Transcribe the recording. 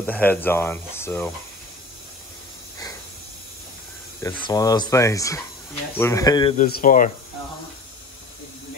The heads on, so it's one of those things. Yes. We made it this far.